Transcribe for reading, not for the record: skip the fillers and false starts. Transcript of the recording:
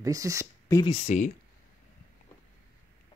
This is PVC.